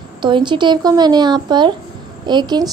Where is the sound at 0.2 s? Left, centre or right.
Centre.